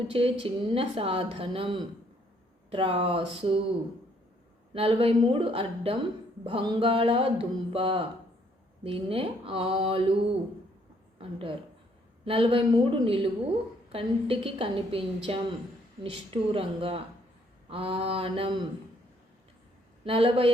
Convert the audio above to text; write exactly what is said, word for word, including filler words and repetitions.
చే చిన్న సాధనం త్రాసు. నలభై మూడు అడ్డం బంగాళాదుంప, దీన్నే ఆలు అంటారు. నలభై మూడు నిలువు కంటికి కనిపించం నిష్ఠూరంగా ఆనం. నలభై.